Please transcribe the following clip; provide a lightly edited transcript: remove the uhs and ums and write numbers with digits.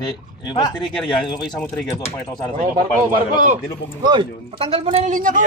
Yung pag trigger yan, yung isa mo trigger, ito pakita ko sana sa inyo kung paano gumagalaw. Pag dinubog mo yun. Patanggal mo na yung linya ko.